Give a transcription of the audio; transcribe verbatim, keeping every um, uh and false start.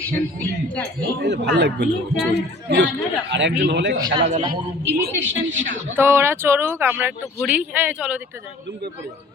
এই ভালো লাগবে আর একজন হলে খেলা বেলা। তো ওরা চড়ুক, আমরা একটু ঘুরি। এই চলো, ওদিকটা যাই। দুম করে পড়ে যাবে।